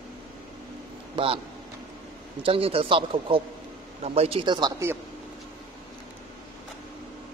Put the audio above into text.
បាទអញ្ចឹងយើងត្រូវសប់ឲ្យគ្រប់ដើម្បីជិះទៅសុវត្ថិភាព។